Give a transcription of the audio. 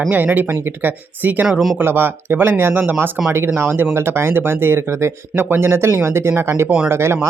ரம்யா என்னடி பண்ணிக்கிட்டு இருக்க, சீக்கிரம் ரூமுக்குள்ள வா, எவ்வளோ நேரம் தான் அந்த மாஸ்க்கை மாட்டிக்கிட்டு நான் வந்து இவங்கள்ட்ட பயந்து பயந்து இருக்கிறது, இன்னும் கொஞ்ச நேரத்தில் நீ வந்துட்டீங்கன்னா கண்டிப்பாக உன்னோட கையில்.